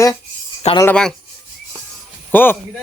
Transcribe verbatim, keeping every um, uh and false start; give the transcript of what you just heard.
কাঁঠালটা ভাঙ। কো।